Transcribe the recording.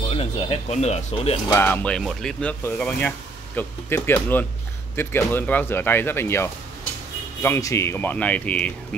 Mỗi lần rửa hết có nửa số điện và 11 lít nước thôi các bác nhé. Cực tiết kiệm luôn, tiết kiệm hơn các bác rửa tay rất là nhiều. Gioăng chỉ của bọn này thì.